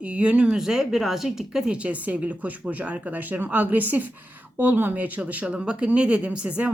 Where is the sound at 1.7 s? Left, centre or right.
Right.